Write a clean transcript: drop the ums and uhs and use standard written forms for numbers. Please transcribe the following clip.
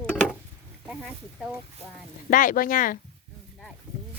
ไปหาขี้โต๊กวาน ได้บ่ย่า ได้อยู่